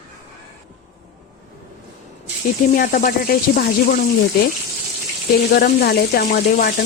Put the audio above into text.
इथे मी आता बटाट्याची भाजी बनवून घेते. तेल गरम झाले, त्यामध्ये वाटण.